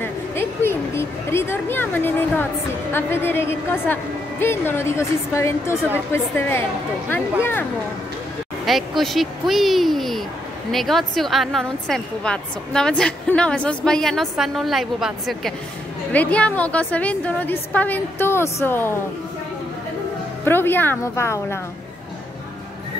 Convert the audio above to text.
E quindi ritorniamo nei negozi a vedere che cosa vendono di così spaventoso per questo evento. Andiamo! Eccoci qui! Negozio... Ah no, non sei un pupazzo. No, no, mi sono sbagliata, no, stanno là i pupazzi, ok. Vediamo cosa vendono di spaventoso. Proviamo, Paola.